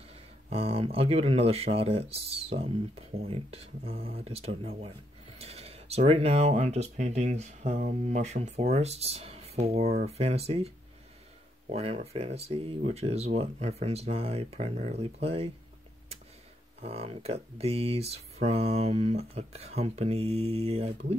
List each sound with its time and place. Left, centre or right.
0.5 s speech: right
11.7 s speech: right
16.8 s speech: right